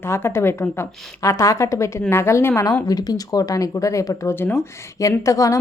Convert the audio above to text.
తాకట్టు పెట్టుంటాం. ఆ తాకట్టు పెట్టిన నగల్ని మనం విడిపించుకోవటానికి కూడా రేపటి రోజును ఎంతగానో.